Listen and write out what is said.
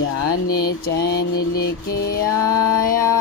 ने चैन लेके आया।